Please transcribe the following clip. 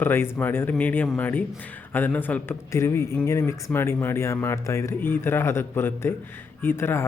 Rice ಮಾಡಿ, ಅಂದರೆ medium ಮಾಡಿ, ಅದನ್ನು ಸ್ವಲ್ಪ ತಿರುವಿ ಹಿಂಗೇ ಮಿಕ್ಸ್ ಮಾಡಿ ಮಾಡಿ ಮಾಡ್ತಾಯಿದ್ರೆ ಈ ಥರ ಹದಕ್ಕೆ ಬರುತ್ತೆ. ಈ ಥರ.